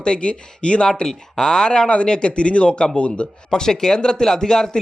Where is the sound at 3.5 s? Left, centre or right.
Centre.